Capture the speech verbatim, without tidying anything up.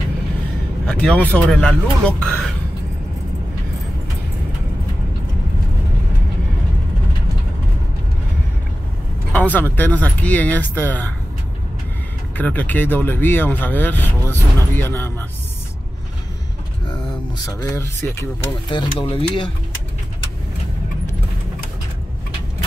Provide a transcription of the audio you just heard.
Aquí vamos sobre la Lulloc. Vamos a meternos aquí en esta. Creo que aquí hay doble vía. Vamos a ver, o es una vía nada más. Vamos a ver si aquí me puedo meter doble vía.